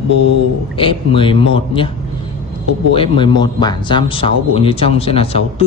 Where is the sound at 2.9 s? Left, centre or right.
Centre.